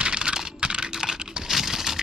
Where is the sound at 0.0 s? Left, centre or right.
Right.